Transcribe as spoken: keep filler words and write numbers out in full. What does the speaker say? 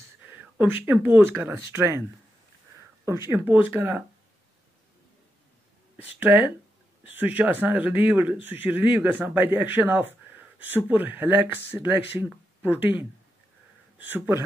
यम impose करान strain, यम impose करान strain, सह आसान रिलीव्ड, सह relieve गसान by the action of super helix relaxing protein, super.